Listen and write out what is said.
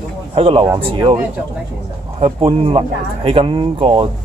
喺個硫磺池嗰度，佢搬嚟起緊個。